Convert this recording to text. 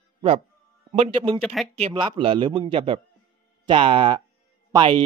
แบบมึงจะแพ็คเกมรับเหรอหรือมึงจะแบบ จะ ไป